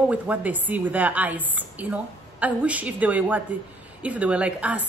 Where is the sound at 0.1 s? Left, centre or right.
Centre.